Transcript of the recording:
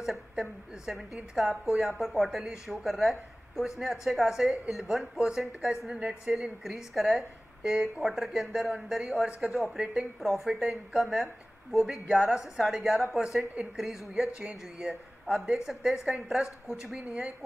सितंबर 17 का आपको यहाँ पर क्वार्टरली शो कर रहा है। तो इसने अच्छे खासे 11% का इसने net cell increase करा है एक क्वार्टर के अंदर अंदर ही। और इसका जो ऑपरेटिंग प्रॉफिट है, इनकम है, वो भी 11 से 11.5% इंक्रीज हुई है, चेंज हुई है। आप देख सकते हैं इसका इंटरेस्ट कुछ भी नहीं है।